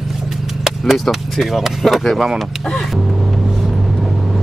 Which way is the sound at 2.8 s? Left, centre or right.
Centre.